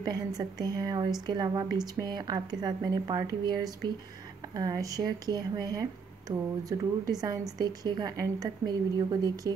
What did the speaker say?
पहन सकते हैं। और इसके अलावा बीच में आपके साथ मैंने पार्टी वेयर्स भी शेयर किए हुए हैं, तो ज़रूर डिज़ाइंस देखिएगा, एंड तक मेरी वीडियो को देखिए।